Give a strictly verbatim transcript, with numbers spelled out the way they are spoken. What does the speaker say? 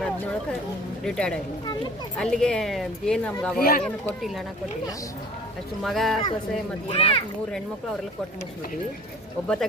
ಹದಿನೇಳಕ್ಕೆ retired ಆಗಿ ಅಲ್ಲಿಗೆ ಏನು ನಮ್ಗೆ ಅವಾಗ ಏನು ಕೊಟ್ಟಿಲ್ಲ, ಹಣ ಕೊಟ್ಟಿಲ್ಲ. ಅಷ್ಟು ಮಗ ಸೊಸೆ ಮತ್ತು ಈ ನಾಲ್ಕು ಮೂರು ಹೆಣ್ಮಕ್ಳು ಅವರೆಲ್ಲ ಕೊಟ್ಟು ಮುಗಿಸ್ಬಿಟ್ಟಿವಿ. ಒಬ್ಬತ್ತ.